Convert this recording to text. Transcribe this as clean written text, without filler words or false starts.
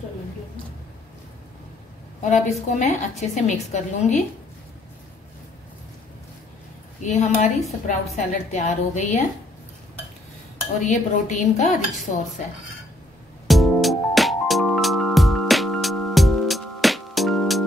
और अब इसको मैं अच्छे से मिक्स कर लूंगी। ये हमारी स्प्राउट सैलड तैयार हो गई है और ये प्रोटीन का रिच सोर्स है।